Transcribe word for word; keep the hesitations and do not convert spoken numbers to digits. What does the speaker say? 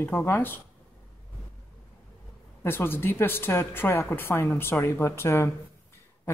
You go, guys. This was the deepest uh, tray I could find, I'm sorry, but uh,